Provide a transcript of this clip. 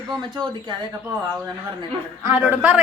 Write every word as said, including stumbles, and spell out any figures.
പോകുമ്പോ ചോദിക്കാതെയൊക്കെ പോവാവൂന്നാണ് പറഞ്ഞേക്കുന്നത്. ആരോടും.